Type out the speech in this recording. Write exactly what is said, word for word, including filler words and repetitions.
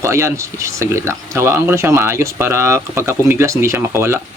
Ayan, saglit lang. Hawakan ko lang siya maayos para kapag ka pumiglas hindi siya makawala.